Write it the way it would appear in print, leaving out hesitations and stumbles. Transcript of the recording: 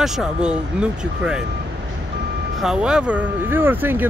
Russia will nuke Ukraine. However, if you were thinking